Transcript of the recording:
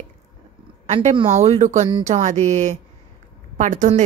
అంటే మౌల్డ్ కొంచెం అది పడుతుంది.